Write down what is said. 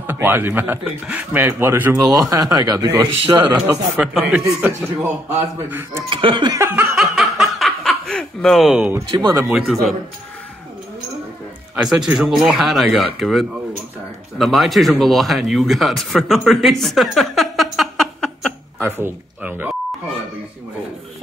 Why is he mad? Man, what a jungle hand I got to go shut up for no reason. No, Chima. I said Chijungalo hand I got. Give it. Oh, I'm sorry. The my Chijungalo hand you got for no reason. I fold. I don't got. Oh, but you seen what I had already.